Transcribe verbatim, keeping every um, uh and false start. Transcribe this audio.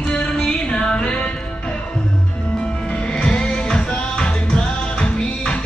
Interminable. Ella sabe entrar en mi.